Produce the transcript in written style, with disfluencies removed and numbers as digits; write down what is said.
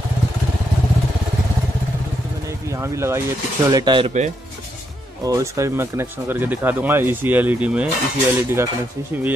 दोस्तों मैंने एक यहाँ भी लगाई है पीछे वाले टायर पे, और इसका भी मैं कनेक्शन करके दिखा दूंगा इसी एलईडी में, इसी एलईडी का कनेक्शन, इसी।